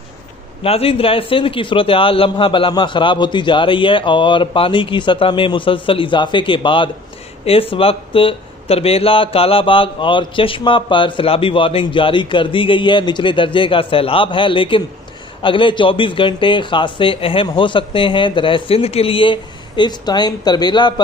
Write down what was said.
नाज़रीन, दरियाए सिंध की सूरत हाल लम्हा बलम्हा ख़राब होती जा रही है और पानी की सतह में मुसलसल इजाफे के बाद इस वक्त तरबेला, कालाबाग और चश्मा पर सैलाबी वार्निंग जारी कर दी गई है। निचले दर्जे का सैलाब है, लेकिन अगले 24 घंटे खासे अहम हो सकते हैं दरियाए सिंध के लिए। इस टाइम तरबेला पर।